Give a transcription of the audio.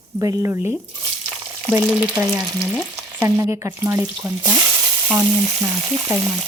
ಬೆಳ್ಳುಳ್ಳಿ. ಬೆಳ್ಳುಳ್ಳಿ ಫ್ರೈ ಆದಮೇಲೆ ಸಣ್ಣಗೆ ಕಟ್ ಮಾಡಿಟ್ಕೊಂಥ ಆನಿಯನ್ಸ್ನ ಹಾಕಿ ಫ್ರೈ.